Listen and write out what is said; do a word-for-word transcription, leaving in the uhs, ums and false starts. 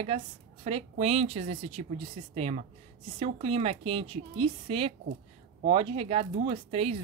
Regas frequentes nesse tipo de sistema. Se seu clima é quente e seco, pode regar duas, três.